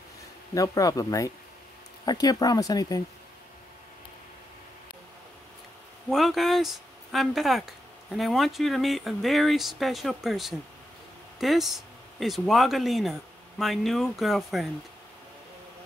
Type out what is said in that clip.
No problem, mate. I can't promise anything. Well, guys, I'm back, and I want you to meet a very special person. This is Wogglina, my new girlfriend.